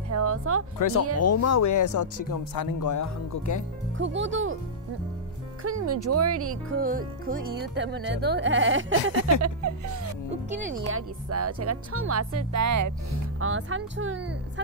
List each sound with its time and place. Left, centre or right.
0.1 s speech: right
0.7 s speech: left
4.0 s speech: right
5.6 s speech: right
6.8 s speech: right
9.4 s speech: right
10.9 s speech: right
13.4 s speech: right